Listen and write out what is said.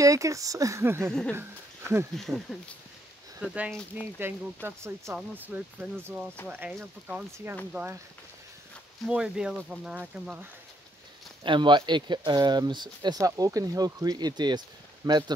Kijkers. Dat denk ik niet. Ik denk ook dat ze iets anders leuk vinden, zoals we eigenlijk op vakantie gaan en daar mooie beelden van maken. Maar... En wat ik, is dat ook een heel goed idee is. Met de